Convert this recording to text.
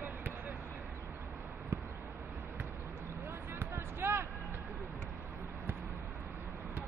Biraz yaklaş gel.